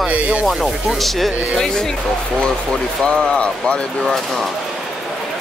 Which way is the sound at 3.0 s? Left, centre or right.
Centre.